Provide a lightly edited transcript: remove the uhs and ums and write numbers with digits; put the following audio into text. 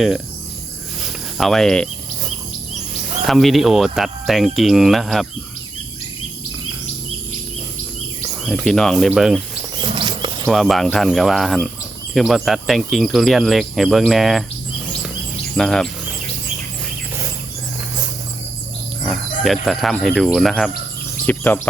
เอาไว้ ทำวิดีโอตัดแต่งกิ่งนะครับ ให้พี่น้องได้เบิ่ง เพราะว่าบางท่านก็ว่าหั่นคือบ่ตัดแต่งกิ่งทุเรียนเล็กให้เบิ่งแหน่ นะครับ เดี๋ยวจะทำให้ดูนะครับ คลิปต่อไป